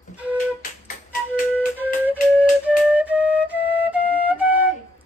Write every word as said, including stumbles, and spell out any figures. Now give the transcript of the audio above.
(no speech)